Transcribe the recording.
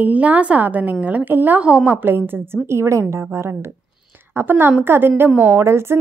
എല്ലാ സാധനങ്ങളും എല്ലാ ഹോം അപ്ലയൻസസും ഇവിടെ ഉണ്ടാവാറുണ്ട്. അപ്പം നമുക്കതിന്റെ മോഡൽസും.